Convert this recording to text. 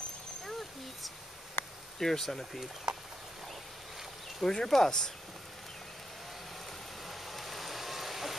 Millipedes. You're a centipede. Where's your bus?